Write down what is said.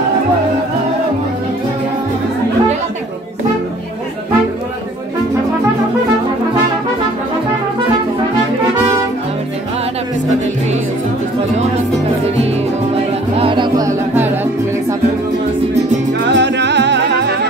Yo la tengo. La verde jara fresca del río, son tus palomas, tu caserío. Guadalajara, Guadalajara, tú eres Mexicana.